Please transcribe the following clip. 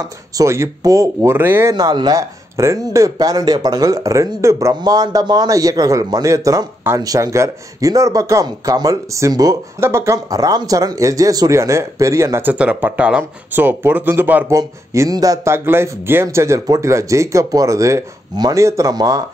So இப்போ ஒரே நாளில் ரெண்டு பேன் இண்டியா படங்கள், ரெண்டு பிரம்மாண்டமான இயக்குநர்கள் மணிரத்னம் அண்ட் சங்கர், இன்னொரு பக்கம் கமல் சிம்பு, அந்த பக்கம் ராம் சரண் எஸ் ஜே சூர்யான்னு பெரிய நட்சத்திர பட்டாளம். ஸோ பொறுத்து பார்ப்போம் இந்த தக் life game changer போட்டியில் ஜெயிக்க போறது மணிரத்னமா?